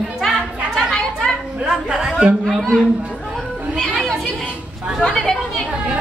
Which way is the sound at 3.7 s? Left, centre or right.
Centre.